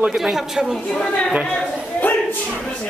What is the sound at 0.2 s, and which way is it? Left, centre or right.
Speech, centre.